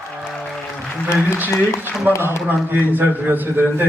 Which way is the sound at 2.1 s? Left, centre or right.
Right.